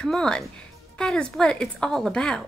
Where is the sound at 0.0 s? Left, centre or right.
Centre.